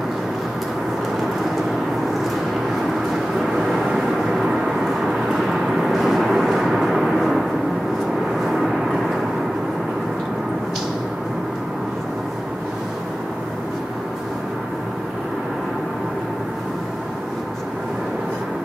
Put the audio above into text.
(no speech)